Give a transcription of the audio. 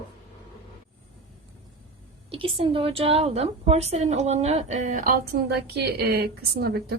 İkisini de ocağa aldım. Porselen olanı altındaki kısımla birlikte.